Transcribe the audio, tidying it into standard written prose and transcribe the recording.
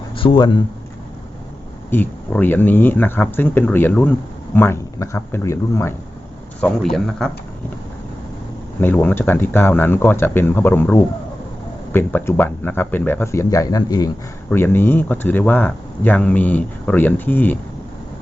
ส่วน อีกเหรียญนี้นะครับ ซึ่งเป็นเหรียญรุ่นใหม่นะครับ เป็นเหรียญรุ่นใหม่ 2เหรียญนะครับ ในหลวงรัชกาลที่ 9 นั้นก็จะเป็นพระบรมรูป เป็นปัจจุบันนะครับ เป็นแบบพระเศียรใหญ่นั่นเอง เหรียญนี้ก็ถือได้ว่ายังมีเหรียญที่